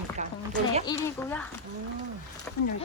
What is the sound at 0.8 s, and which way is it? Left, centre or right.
Speech, centre.